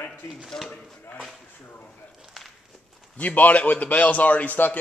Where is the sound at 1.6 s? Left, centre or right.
Left.